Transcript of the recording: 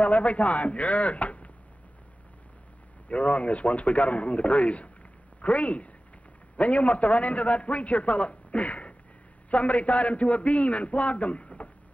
Every time. Yes. You're wrong this once. We got 'em from the Crees. Crees? Then you must have run into that preacher fella. Somebody tied him to a beam and flogged him.